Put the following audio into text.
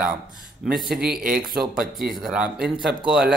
मिश्री 125 ग्राम। इन सबको अलग।